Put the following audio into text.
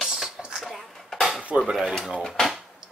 Gedaan. Een voorbereiding al.